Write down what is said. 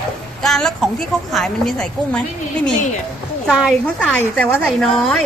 การแล้วของที่เขาขายมันมีใส่กุ้งไหมไม่มี ใส่เขาใส่แต่ว่าใส่น้อย